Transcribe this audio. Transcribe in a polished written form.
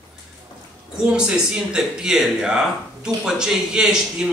Cum se simte pielea după ce ieși din